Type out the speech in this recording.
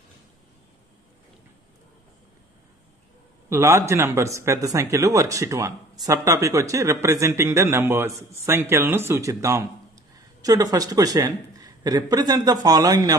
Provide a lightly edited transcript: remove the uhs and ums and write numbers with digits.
Large numbers, పెద్ద సంఖ్యలు, worksheet 1. Sub topic వచ్చి representing the numbers, సంఖ్యలను సూచిద్దాం. చూడండి, first question, represent the following.